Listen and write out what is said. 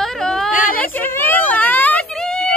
Olha que milagre!